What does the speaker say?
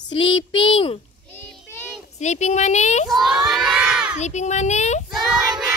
Sleeping. Sleeping माने? Sleeping माने?